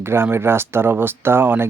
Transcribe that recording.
গ্রামের রাস্তার অবস্থা অনেক।